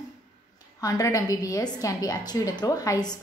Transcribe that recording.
100 Mbps can be achieved through high